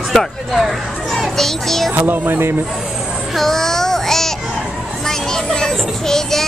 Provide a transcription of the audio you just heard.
Start. Thank you. Hello, my name is. Hello, my name is Kaden.